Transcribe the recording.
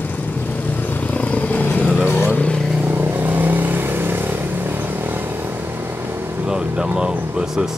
Another one. A lot of Dhamma verses.